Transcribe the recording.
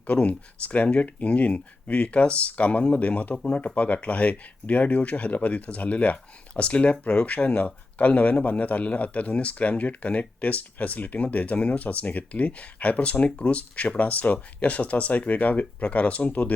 करून स्क्रॅमजेट इंजिन विकास कामांमध्ये महत्त्वपूर्ण टप्पा गाठला आहे. डीआरडीओच्या हैदराबाद इथं असलेल्या प्रयोगशाळेनं काल नव्यानं बांधण्यात आलेल्या अत्याधुनिक स्क्रॅमजेट कनेक्ट टेस्ट फॅसिलिटीमध्ये जमिनीवर चाचणी घेतली. हायपरसॉनिक क्रूज क्षेपणास्त्र या शस्त्राचा एक वेगळा प्रकार असून तो.